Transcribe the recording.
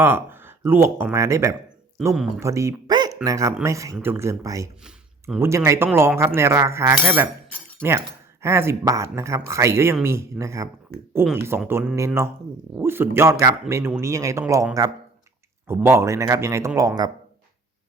ลวกออกมาได้แบบนุ่มพอดีเป๊ะนะครับ ไม่แข็งจนเกินไป โอ้ยังไงต้องลองครับในราคาแค่แบบเนี่ย50 บาทนะครับ ไข่ก็ยังมีนะครับ กุ้งอีก2ตัวเน้นๆเนาะโอ้สุดยอดครับ เมนูนี้ยังไงต้องลองครับ ผมบอกเลยนะครับ ยังไงต้องลองครับ